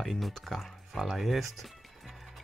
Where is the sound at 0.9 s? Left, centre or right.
Centre.